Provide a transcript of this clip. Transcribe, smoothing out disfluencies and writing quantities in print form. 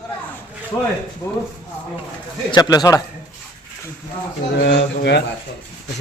चपल्या सोडा. तर बघा.